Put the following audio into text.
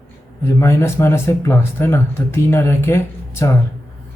এই যে মাইনাস মাইনাসে প্লাস, তাই না? তো 3 আর 1-এ 4।